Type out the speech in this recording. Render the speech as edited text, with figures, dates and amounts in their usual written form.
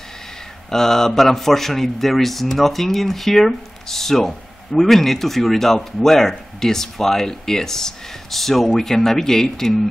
But unfortunately there is nothing in here, so we will need to figure it out where this file is. So we can navigate in.